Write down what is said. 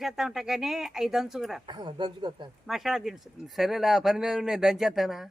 చేస్తా ఉంటా కానీ అవి దంచుకురా. దంచుకొస్తాను. మసాలా దినుసులు. సరేలా, పని మీద ఉన్నాయి, దంచేస్తానా?